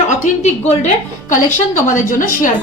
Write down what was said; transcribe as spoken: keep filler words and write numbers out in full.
Authentic গোল্ডের collection তোমাদের জন্য শেয়ার।